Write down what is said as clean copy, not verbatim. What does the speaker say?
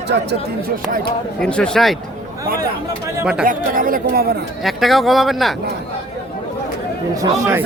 আচ্ছা, 360। 360 বাটা। এক টাকা বলে কমাবো না। এক টাকাও কমাবেন না? 360।